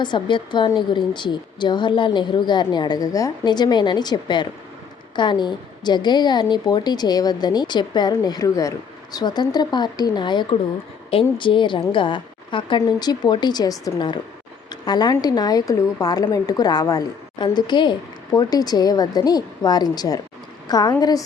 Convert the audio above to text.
సభ్యత్వాన్ని గురించి జవహర్లాల్ నెహ్రూ గారిని అడగగా నిజమేనని చెప్పారు. కానీ జగ్గయ్య గారిని పోటీ చేయవద్దని చెప్పారు నెహ్రూ గారు. స్వతంత్ర పార్టీ నాయకుడు ఎన్.జె. రంగా అక్కడి నుంచి పోటీ చేస్తున్నారు. అలాంటి నాయకులు పార్లమెంటుకు రావాలి. అందుకే పోటీ చేయవద్దని వారించారు. కాంగ్రెస్.